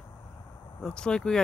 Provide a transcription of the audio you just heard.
Looks like we got